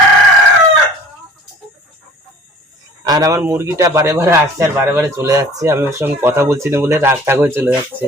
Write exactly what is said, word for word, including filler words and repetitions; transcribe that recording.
আর আমার মুরগিটা বারে বারে আসছে আর বারে বারে চলে যাচ্ছে, আমি ওর সঙ্গে কথা বলছি না বলে রাগ টাগ হয়ে চলে যাচ্ছে।